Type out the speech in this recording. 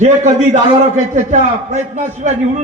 जे कधी दादाराव केचेच्या प्रयत्नाशिवाय निवडून.